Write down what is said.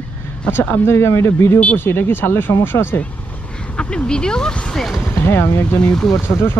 আচ্ছা, আপনার আমি এটা ভিডিও করছি, এটা কি ছাড়লে সমস্যা আছে? আপনি ভিডিও করছেন? হ্যাঁ, আমি একজন ইউটিউবার, ছোট।